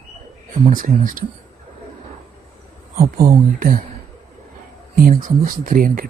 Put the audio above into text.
என் மனசில் நினச்சிட்டேன். அப்போது அவங்கக்கிட்ட நீ எனக்கு சந்தோஷம் தெரியான்னு கேட்டேன்.